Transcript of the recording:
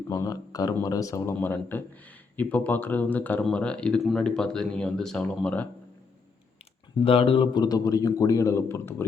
கருமரை, செவல மரன்ட்டு. இப்போ பார்க்குறது வந்து கருமரை. இதுக்கு முன்னாடி பார்த்தது நீங்கள் வந்து செவல மரை. இந்த ஆடுகளை பொறுத்த வரைக்கும், கொடி ஆடுகளை பொறுத்த வரைக்கும்.